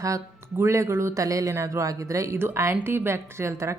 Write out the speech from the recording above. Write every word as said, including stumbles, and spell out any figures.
ಗುಳ್ಳೆಗಳು ತಲೆಯಲ್ಲಿ ಏನಾದರೂ ಆಗಿದ್ರೆ ಇದು ಆ್ಯಂಟಿ ಬ್ಯಾಕ್ಟೀರಿಯಲ್ ಥರ.